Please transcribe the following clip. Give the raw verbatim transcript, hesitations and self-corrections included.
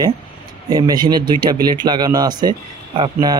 এই মেশিনের দুইটা ব্লেড লাগানো আছে আপনার।